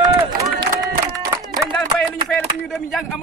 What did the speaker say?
Dañ daan bàyyi lu ñu fayal suñu doom yi jàng.